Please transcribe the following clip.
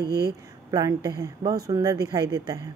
ये प्लांट है, बहुत सुंदर दिखाई देता है।